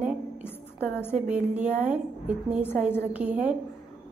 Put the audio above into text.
इस तरह से बेल लिया है, इतनी ही साइज़ रखी है।